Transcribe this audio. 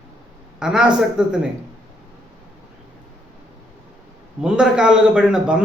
అనాసక్తతని, ముందర కాళ్ళగా పడిన.